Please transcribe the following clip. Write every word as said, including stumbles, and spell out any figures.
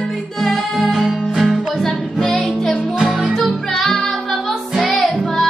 Arrepender, pois a pimenta é muito brava, você vai.